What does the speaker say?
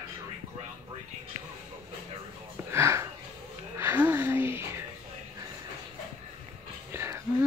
Hi.